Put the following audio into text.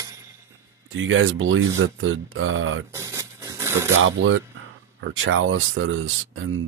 Do you guys believe that the goblet or chalice that is in